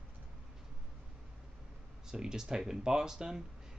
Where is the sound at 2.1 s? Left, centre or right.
Centre.